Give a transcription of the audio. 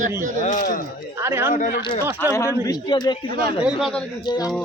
আরে এখন 10টা 20 টাকা এক কেজি। এই বাজারে কিনছে।